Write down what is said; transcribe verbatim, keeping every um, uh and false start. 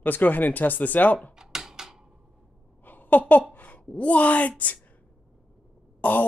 Let's go ahead and test this out. Oh, what? Oh.